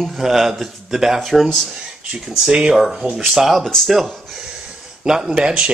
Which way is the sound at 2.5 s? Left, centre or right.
Centre.